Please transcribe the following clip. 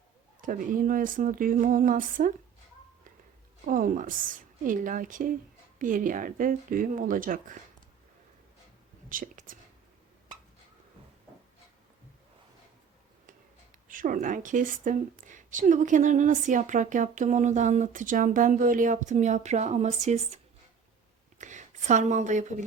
Tabii iğne oyasında düğüm olmazsa olmaz. İlla ki bir yerde düğüm olacak. Çektim. Şuradan kestim. Şimdi bu kenarına nasıl yaprak yaptım onu da anlatacağım. Ben böyle yaptım yaprağı ama siz sarmal da yapabilirsiniz.